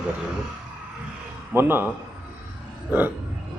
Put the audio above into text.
జరిగింది. మొన్న.